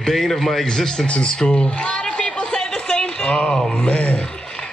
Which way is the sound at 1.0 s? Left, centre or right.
Left.